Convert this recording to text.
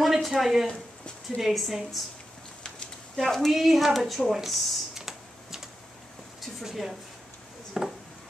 Want to tell you today, saints, that we have a choice to forgive.